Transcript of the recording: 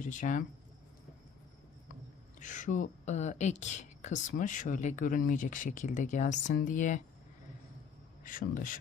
Gireceğim. Şu ek kısmı şöyle görünmeyecek şekilde gelsin diye. Şunu da